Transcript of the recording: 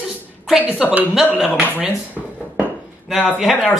Just crank this up another level, my friends. Now, if you haven't already